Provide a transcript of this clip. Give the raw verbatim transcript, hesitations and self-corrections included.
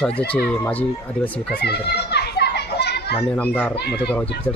राज्याचे माजी आदिवासी विकास मंत्री माननीय नामदार मधुकररावजी पिचड.